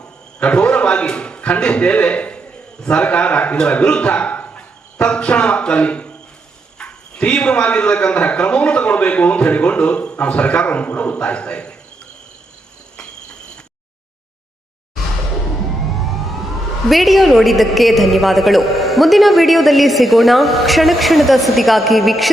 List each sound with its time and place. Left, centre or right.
0.0 s a sound: centre
2.8 s a man's voice: centre
16.9 s a woman's voice: centre